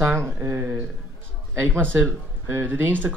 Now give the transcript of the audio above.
Sang er ikke mig selv. Det er det eneste.